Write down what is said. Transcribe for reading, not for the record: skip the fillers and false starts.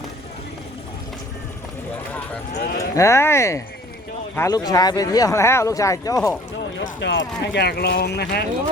เฮ้ย พาลูกชายไปเที่ยวแล้ว ลูกชายโจ้ โจ้ยกจอบนะอยากลองนะฮะ